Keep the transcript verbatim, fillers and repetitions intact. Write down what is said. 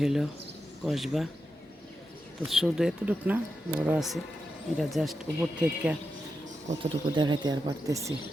হলো কসবা। তো শুধু এতটুকু না, বড় আছে। এটা জাস্ট উপর থেকে কতটুকু দেখাইতে আর পারতেছি।